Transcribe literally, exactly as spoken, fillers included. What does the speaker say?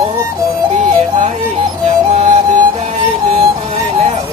คุณพี่ไทยยังมาลืมได้ลืมไม่แล้ว